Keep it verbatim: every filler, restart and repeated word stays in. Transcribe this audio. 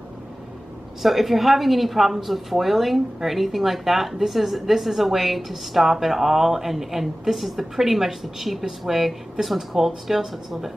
So if you're having any problems with foiling or anything like that, this is this is a way to stop it all, and, and this is the pretty much the cheapest way. This one's cold still, so it's a little bit